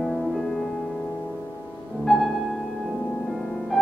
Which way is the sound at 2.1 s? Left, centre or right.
Centre.